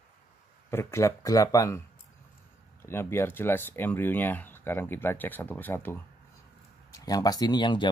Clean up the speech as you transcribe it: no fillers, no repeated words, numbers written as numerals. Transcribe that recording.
Bergelap-gelapan. Maksudnya biar jelas embrionya. Sekarang kita cek satu persatu. Yang pasti ini yang